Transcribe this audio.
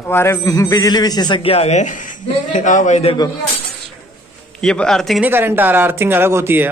हमारे बिजली विशेषज्ञ आ गए। हाँ भाई देखो, ये अर्थिंग नहीं करंट आ रहा, अर्थिंग अलग होती है।